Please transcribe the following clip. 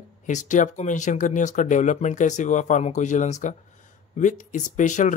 History आपको mention करनी है, उसका डेवलपमेंट कैसे हुआ फार्माकोविजिलेंस का, विथ स्पेशल।